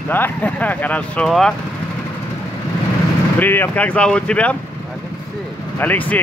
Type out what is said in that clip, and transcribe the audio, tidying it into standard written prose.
Да? Хорошо. Привет, как зовут тебя? Алексей. Алексей.